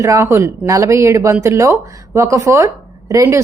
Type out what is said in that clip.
రాహుల్ 47 బంతుల్లో 1 ఫోర్, 2.